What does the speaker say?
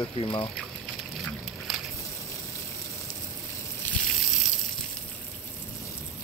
Female.